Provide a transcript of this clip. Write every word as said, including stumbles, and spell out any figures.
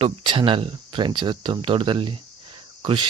YouTube channel. Friends, ಇವತ್ತು ನಮ್ಮ ತೋಟದಲ್ಲಿ ಕೃಷಿ.